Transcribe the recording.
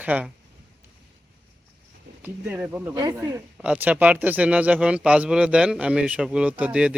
খা। আচ্ছা, পারতেছে না যখন পাস বলে দেন, আমি সবগুলো তো দিয়ে দিই।